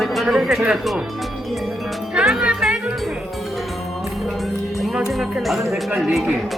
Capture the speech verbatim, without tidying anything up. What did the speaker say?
색깔로 붙여야 또. 다음은 빨간색. 엄마 생각해는 다른 색깔 네 개.